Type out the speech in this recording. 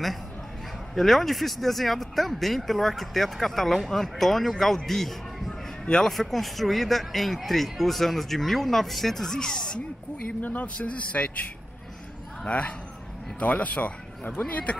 Né? Ele é um edifício desenhado também pelo arquiteto catalão Antônio Gaudí. E ela foi construída entre os anos de 1905 e 1907, né? Então olha só, é bonita.